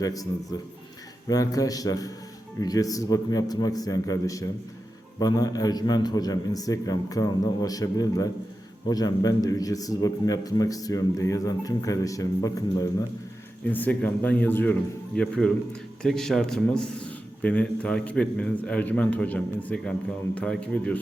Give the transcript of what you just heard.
Alacaksınızdır. Ve arkadaşlar, ücretsiz bakım yaptırmak isteyen kardeşlerim bana Ercüment Hocam Instagram kanalından ulaşabilirler. Hocam ben de ücretsiz bakım yaptırmak istiyorum diye yazan tüm kardeşlerim bakımlarını Instagram'dan yazıyorum, yapıyorum. Tek şartımız beni takip etmeniz. Ercüment Hocam Instagram kanalını takip ediyorsunuz.